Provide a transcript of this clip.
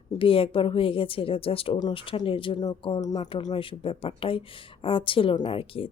বিয়ে একবার হয়ে গেছে, এটা জাস্ট অনুষ্ঠানের জন্য, কলমা টলমা এসব ব্যাপারটাই ছিল না আর কি।